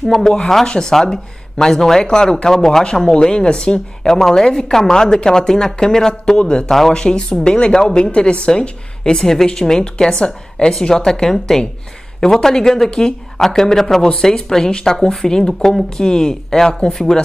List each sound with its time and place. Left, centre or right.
0.0 s a woman's voice: centre